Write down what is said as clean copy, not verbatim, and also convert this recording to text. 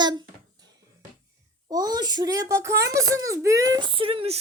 Oo, şuraya bakar mısınız? Bir sürü.